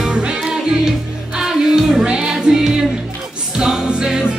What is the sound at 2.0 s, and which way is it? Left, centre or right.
Music, right.